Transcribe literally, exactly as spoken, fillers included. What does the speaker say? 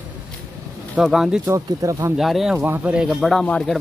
तो गांधी चौक की तरफ हम जा रहे हैं, वहाँ पर एक बड़ा मार्केट।